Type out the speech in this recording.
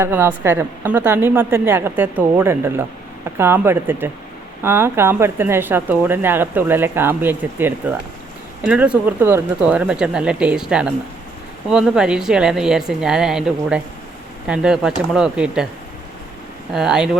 എല്ലാവർക്കും നമസ്കാരം. നമ്മുടെ തണ്ണിമത്തന്റെ അകത്തെ തോടുണ്ടല്ലോ, ആ കാമ്പെടുത്തിട്ട് ആ കാമ്പെടുത്തതിന് ശേഷം ആ തോടിന്റെ അകത്തുള്ളിലെ കാമ്പ് ഞാൻ ചെത്തിയെടുത്തതാണ്. എന്നോടൊരു സുഹൃത്ത് പറഞ്ഞു തോരൻ വെച്ചാൽ നല്ല ടേസ്റ്റാണെന്ന്. അപ്പോൾ ഒന്ന് പരീക്ഷിച്ച് കളയാമെന്ന് വിചാരിച്ച് ഞാൻ അതിന്റെ കൂടെ രണ്ട് പച്ചമുളകൊക്കെ ഇട്ട് അതിന്റെ.